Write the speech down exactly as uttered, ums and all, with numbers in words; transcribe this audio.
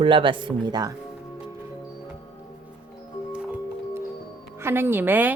골라봤습니다. 하느님의.